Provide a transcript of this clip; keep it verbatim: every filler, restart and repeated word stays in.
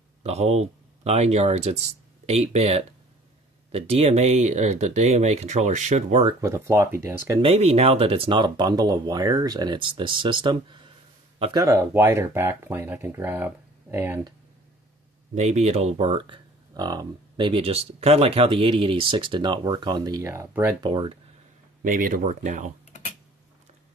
The whole nine yards. It's eight bit. The D M A or the D M A controller should work with a floppy disk. And maybe now that it's not a bundle of wires and it's this system, I've got a wider backplane I can grab, and maybe it'll work. Um, maybe it just kind of like how the eighty eighty-six did not work on the uh, breadboard. Maybe it'll work now.